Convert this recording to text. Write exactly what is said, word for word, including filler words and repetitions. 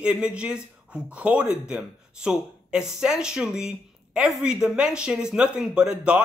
Images who coded them. So essentially, every dimension is nothing but a dot.